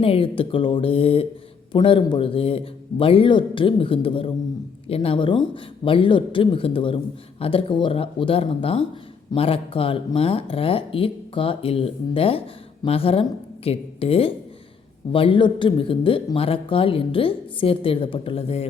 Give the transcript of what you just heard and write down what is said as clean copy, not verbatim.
எழுத்துக்களோடு புணரும் பொழுது வல்லொற்று மிகுந்து வரும். என்ன வரும்? வல்லொற்று மிகுந்து வரும். அதற்கு ஒரு உதாரணம் தான் மரக்கால். ம ர இ கா இல். இந்த மகரம் கெட்டு வல்லொற்று மிகுந்து மரக்கால் என்று சேர்த்து எழுதப்பட்டுள்ளது.